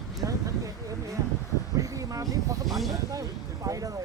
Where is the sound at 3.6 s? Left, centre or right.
Right.